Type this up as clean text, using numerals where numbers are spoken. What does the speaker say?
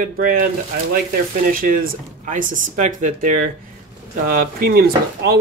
Good brand. I like their finishes. I suspect that their premiums will always